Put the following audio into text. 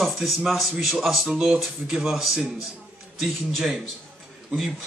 Off this Mass, we shall ask the Lord to forgive our sins. Deacon James, will you